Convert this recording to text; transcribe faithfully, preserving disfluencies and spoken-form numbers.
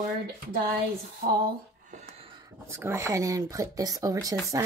Dies haul. Let's go ahead and put this over to the side.